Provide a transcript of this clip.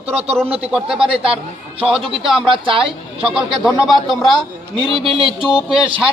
উত্তরোত্তর উন্নতি করতে পারে তার সহযোগিতা আমরা চাই। সকলকে ধন্যবাদ। তোমরা নিরিবিলি চুপে।